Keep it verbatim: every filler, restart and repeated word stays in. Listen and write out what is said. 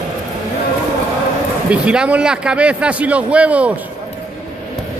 Vigilamos las cabezas y los huevos.